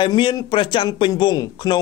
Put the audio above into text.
មានព្រះច័ន្ទពេញវង់ក្នុង។